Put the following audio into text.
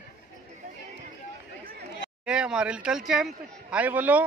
ये हमारे little champ, हाय बोलो।